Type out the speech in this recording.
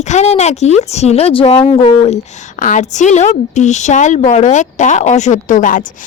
এখানে নাকি ছিল জঙ্গল, আর ছিল বিশাল বড় একটা অশ্বত্থ গাছ।